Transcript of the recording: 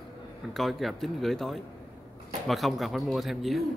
Mình coi cái rạp 9:30 tối mà không cần phải mua thêm vé.